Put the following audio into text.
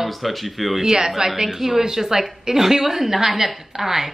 Was touchy-feely. Yeah, so I think he was just like, you know, he wasn't 9 at the time.